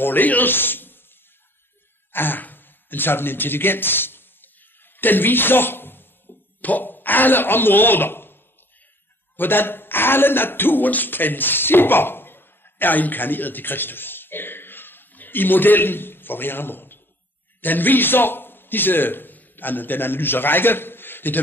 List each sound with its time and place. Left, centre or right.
0.0 s speech: left
2.1 s a sound: left
9.4 s a man's voice: left